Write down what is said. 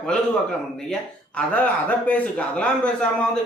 பழுது பார்க்காம இருந்தீங்க? அதை பேசுங்க. அதெல்லாம் பேசாம வந்து.